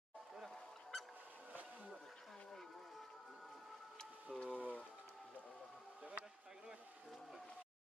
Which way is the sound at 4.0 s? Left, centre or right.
Left.